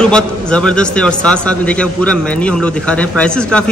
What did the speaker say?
बहुत ज़बरदस्त है। और साथ साथ में देखिए पूरा मेन्यू हम लोग दिखा रहे हैं, प्राइसेस काफ़ी।